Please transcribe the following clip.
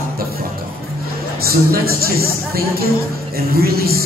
The fuck off. So let's just think it and really.